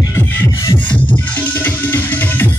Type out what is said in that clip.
(no speech)